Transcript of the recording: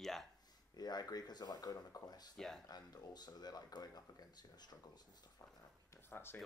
Yeah, I agree, because they're like going on a quest. Yeah. And also they're like going up against, you know, struggles and stuff like that. It's that scene.